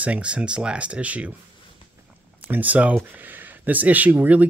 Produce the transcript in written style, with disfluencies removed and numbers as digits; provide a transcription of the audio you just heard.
Since last issue. And so this issue really